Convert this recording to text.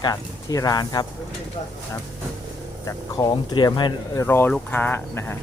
กาศที่ร้านครับ ครับ จัดของเตรียมให้รอลูกค้านะฮะ